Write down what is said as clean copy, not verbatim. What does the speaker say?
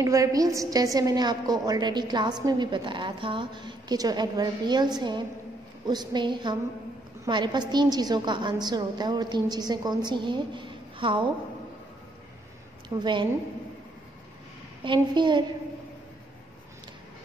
Adverbials, जैसे मैंने आपको ऑलरेडी क्लास में भी बताया था कि जो एडवर्बियल्स हैं उसमें हमारे पास तीन चीज़ों का आंसर होता है और तीन चीज़ें कौन सी हैं? How, when and where.